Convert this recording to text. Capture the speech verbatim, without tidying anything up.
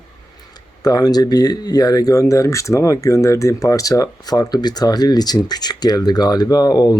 Daha önce bir yere göndermiştim ama gönderdiğim parça farklı bir tahlil için küçük geldi galiba. Olmadı.